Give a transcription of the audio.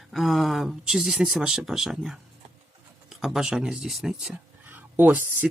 Чи здійсниться ваше бажання? А бажання здійсниться. Ось.